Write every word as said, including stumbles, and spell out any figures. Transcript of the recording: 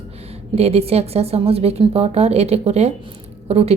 দিয়ে দিচ্ছি এক চা চামচ বেকিং পাউডার। এতে করে রুটি।